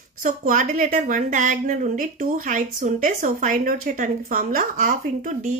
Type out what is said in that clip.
So quadrilateral one diagonal ఉండి two heights ఉంటే, so find out చేయడానికి formula half into D.